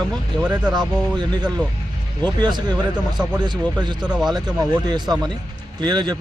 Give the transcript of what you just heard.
ఎవరైతే రాబో ఎన్నికల్లో ఓపీఎస్కి ఎవరైతే మాకు సపోర్ట్ చేసి ఓపీఎస్ ఇస్తారో వాళ్ళకే మా ఓటు వేస్తామని క్లియర్గా చెప్పి.